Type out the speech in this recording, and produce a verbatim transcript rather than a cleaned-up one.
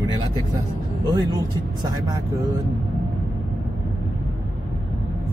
ในรัฐเท็กซัสเอ้ย ลูกชิดซ้ายมากเกิน